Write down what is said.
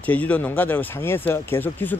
제주도 농가들하고 상의해서 계속 기술.